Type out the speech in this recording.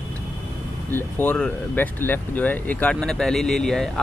For best left जो है, ये कार्ड मैंने पहले ही ले लिया है।